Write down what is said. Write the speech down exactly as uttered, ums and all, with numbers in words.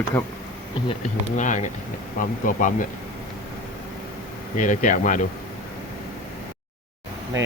ครับเนี่ยอยู่ข้างล่างเนี่ยเนี่ยปั๊มตัวปั๊มเนี่ย นี่เราแกะออกมาดู